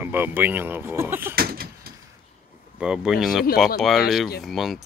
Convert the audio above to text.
Бабынина вот. Бабынина попали в монтаж.